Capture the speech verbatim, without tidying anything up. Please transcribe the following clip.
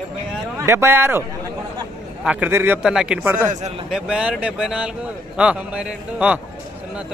డెబ్బై ఆరు. అక్కడ తిరిగి చెప్తాను, నాకు వినపడతా. డెబ్బై ఆరు డెబ్బై నాలుగు తొంభై రెండు సున్నా.